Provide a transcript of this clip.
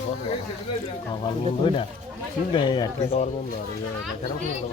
কপাল মন্দ না ঠিক আর কি। কপাল মন্দ আর।